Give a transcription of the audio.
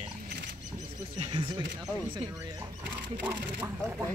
Sweet nothings in a rear. Okay.